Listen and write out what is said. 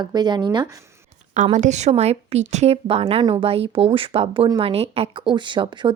লাগবে জানি না। আমাদের সময় পিঠে বানানো বা এই পৌষ পার্বণ মানে এক উৎসব।